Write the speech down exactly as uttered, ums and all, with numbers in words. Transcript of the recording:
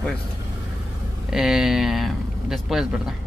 Pues eh, después, ¿verdad?